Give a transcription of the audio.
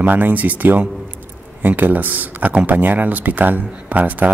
Hermana insistió en que las acompañara al hospital para estar.